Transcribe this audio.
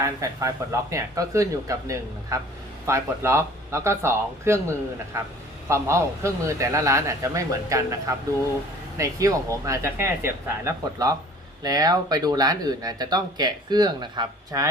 การแฟลชไฟล์ปลดล็อกเนี่ยก็ขึ้นอยู่กับ1นะครับไฟล์ปลดล็อกแล้วก็ 2 เครื่องมือนะครับ ความพร้อมของเครื่องมือแต่ละร้านอาจจะไม่เหมือนกันนะครับ ดูในคลิปของผมอาจจะแค่เสียบสายแล้วปลดล็อก แล้วไปดูร้านอื่นอาจจะต้องแกะเครื่องนะครับ ใช้